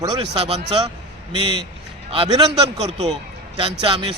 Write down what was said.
फडणवीस साहेबांचं मी अभिनंदन करतो. त्यांचे आम्ही.